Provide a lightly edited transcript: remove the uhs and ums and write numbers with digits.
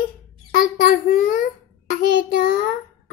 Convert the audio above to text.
डालता हूँ। है तो।